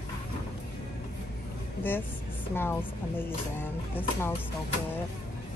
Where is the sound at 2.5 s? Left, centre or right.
Centre.